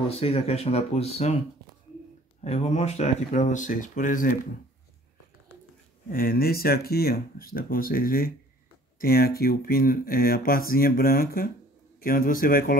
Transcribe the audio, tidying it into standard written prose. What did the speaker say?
Vocês a questão da posição. Aí eu vou mostrar aqui para vocês. Por exemplo, nesse aqui, ó, acho que dá para vocês ver, tem aqui o pino, a partezinha branca, que é onde você vai colocar.